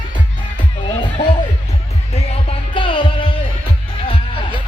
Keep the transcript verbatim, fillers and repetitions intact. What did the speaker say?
โอ้ย นี่เอาบังเกอร์มาเลยอ่า